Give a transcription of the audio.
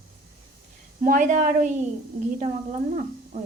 ময়দা আর ওই ঘিটা মাখলাম না, ওই।